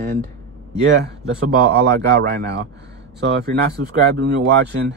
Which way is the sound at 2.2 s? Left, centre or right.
Right.